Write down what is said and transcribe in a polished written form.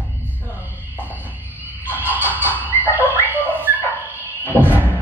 No.